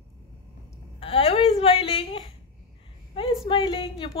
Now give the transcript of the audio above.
Ay, why are you smiling? Why are you smiling? You